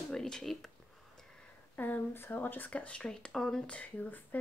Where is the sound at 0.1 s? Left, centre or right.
Centre.